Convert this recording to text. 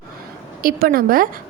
இப்போ நம்ம